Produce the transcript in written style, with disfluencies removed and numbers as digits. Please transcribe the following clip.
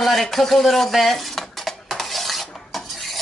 Let it cook a little bit.